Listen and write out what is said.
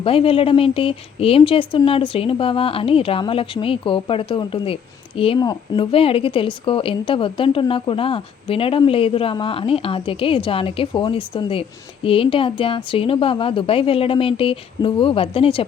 Dubai వెళ్ళడం ఏంటి? ఏం చేస్తున్నాడు శ్రీనుబావ అని రామలక్ష్మి కోప్పడుతూ ఉంటుంది. ఏమో నువ్వే అడిగి తెలుసుకో, ఎంత వద్దంటున్నా కూడా వినడం లేదు రామా అని ఆద్యకి జానకి ఫోన్ ఇస్తుంది. ఏంటి ఆద్య, శ్రీనుబావ దుబాయ్ వెళ్ళడం ఏంటి? నువ్వు వద్దని.